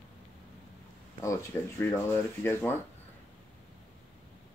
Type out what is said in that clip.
I'll let you guys read all that if you guys want.